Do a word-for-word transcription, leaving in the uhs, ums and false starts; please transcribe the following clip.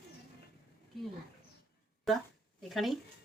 কি হলো? এখানেই।